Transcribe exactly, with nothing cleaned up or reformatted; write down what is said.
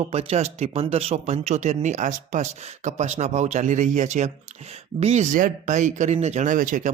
પચાસથી પંદરસો પંચોતેરની આસપાસ કપાસના ભાવ ચાલી રહ્યા છે. બી ઝેડ ભાઈ કરીને જણાવે છે કે.